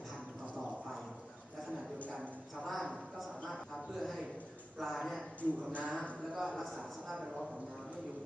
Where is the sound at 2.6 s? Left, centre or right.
Centre.